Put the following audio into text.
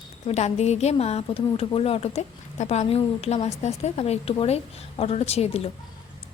তবে ডান দিকে গিয়ে মা প্রথমে উঠে পড়লো অটোতে, তারপর আমিও উঠলাম আস্তে আস্তে। তারপর একটু পরেই অটোটা ছেড়ে দিল।